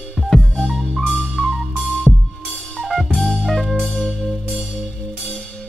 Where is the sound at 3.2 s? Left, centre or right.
Left.